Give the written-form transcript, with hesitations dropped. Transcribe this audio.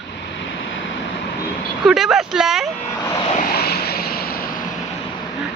कुठे बसलाय?